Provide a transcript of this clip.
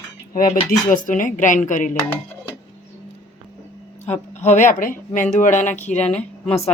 હવે આ બધી જ વસ્તુને ગ્રાઇન્ડ કરી લઈએ. હવે આપણે મેંદુવડાના ખીરાને મસાલો.